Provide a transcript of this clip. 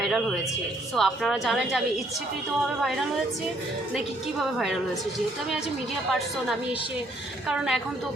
Viral হয়েছে। So আপনারা জানেন যে আমি ইচ্ছাকৃতভাবে ভাইরাল হয়েছে নাকি কীভাবে ভাইরাল হয়েছে। যেহেতু আমি আজ মিডিয়া পার্সন, আমি এসে, কারণ এখন তো